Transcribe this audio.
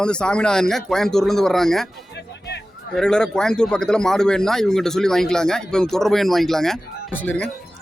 வந்து சாமிநாதனுங்க, கோயம்புத்தூர்லேருந்து வர்றாங்க. ரெகுலராக கோயம்புத்தூர் பக்கத்தில் மாடு வேணும்னா இவங்ககிட்ட சொல்லி வாங்கிக்கலாங்க. இப்போ இவங்க தொடர்பு எண் வாங்கிக்கலாங்க. சொல்லிடுங்க.